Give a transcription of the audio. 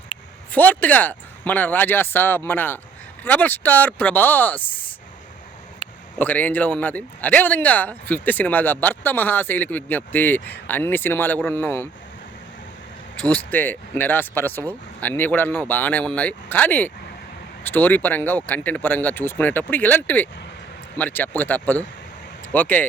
ఫోర్త్గా మన రాజా సాబ్, మన rebel star Prabhas ఒక రేంజ్లో ఉన్నది. అదేవిధంగా ఫిఫ్త్ సినిమాగా భర్త మహాశయులకు విజ్ఞప్తి. అన్ని సినిమాలు కూడా చూస్తే నిరాశపరచవు, అన్నీ కూడా బాగానే ఉన్నాయి. కానీ స్టోరీ పరంగా, ఒక కంటెంట్ పరంగా చూసుకునేటప్పుడు ఇలాంటివి మరి చెప్పక తప్పదు. ఓకే.